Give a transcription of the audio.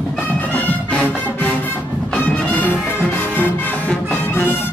(no speech)